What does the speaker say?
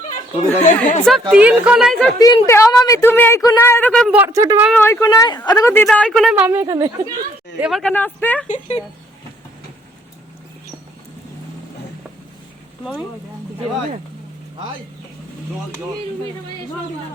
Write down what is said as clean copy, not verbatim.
সব তিন কোনায়, সব তিনটে। ও মামি তুমি এই কোনায়, এরকম ছোট মামি ওই কোনায়, ও দেখো দিদা ওই কোনায়, মামি এখানে। এবার কেন আসতে মামি? ভাই জল জল।